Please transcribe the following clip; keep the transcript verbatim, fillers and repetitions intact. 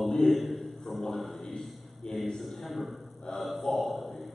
Lid from one of these in September, uh, fall, it'll be.